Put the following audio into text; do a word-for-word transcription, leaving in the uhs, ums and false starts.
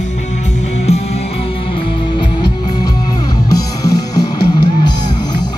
(no speech)